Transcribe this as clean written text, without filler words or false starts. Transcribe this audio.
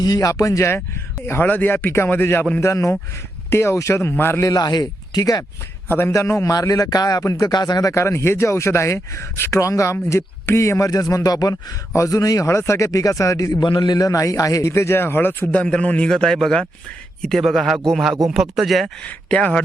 ही आपण जे आहे हळद या पिकामध्ये जे आपण मित्रांनो ते औषध मारलेलं आहे. ठीक आहे. आता मित्रांनो, मारलेलं काय आपण इतकं काय सांगता, कारण हे जे औषध आहे स्ट्रॉंग आर्म, जे प्री एमर्जन्स म्हणतो आपण, अजूनही हळदसारख्या पिकासाठी बनवलेलं नाही आहे. इथे जे आहे हळदसुद्धा मित्रांनो निघत आहे बघा. इथे बघा, हा कोंब फक्त जे आहे त्या हळद.